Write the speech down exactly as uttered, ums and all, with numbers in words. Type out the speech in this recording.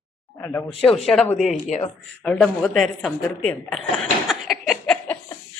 കണ്ടോ, ഉഷ ഉഷയുടെ പുതിയ കഴിക്കുക. അവളുടെ മുഖത്തായൊരു സംതൃപ്തിയുണ്ട്.